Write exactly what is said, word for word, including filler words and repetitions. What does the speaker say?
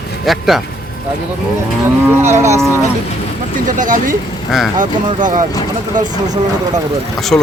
একটা। গাভি গরু আর একটা আছে, মানে দু- মানে তিন চারটা গাভি। হ্যাঁ। আর পনেরো টাকা, মানে টোটাল ষোলো ষোলো সতেরো টাকা করে আর কি। ষোলো।